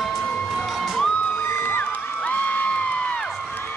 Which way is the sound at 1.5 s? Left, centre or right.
Left.